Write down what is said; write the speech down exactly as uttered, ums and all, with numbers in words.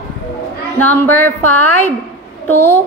Number five, two.